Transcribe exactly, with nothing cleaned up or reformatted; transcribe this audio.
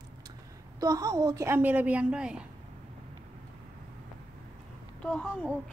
ตัวห้องโอเคมีระเบียงด้วย ตัวห้องโอเค